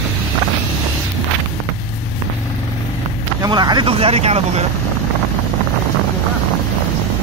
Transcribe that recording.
यहाँ मलाई हातै दुख्छ यार क्यामेरा बोकेर।